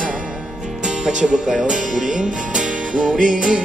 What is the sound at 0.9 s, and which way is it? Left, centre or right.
Music, centre.